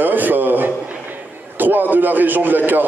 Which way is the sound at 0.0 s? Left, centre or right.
Right.